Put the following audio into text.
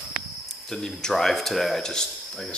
Didn't even drive today. I guess.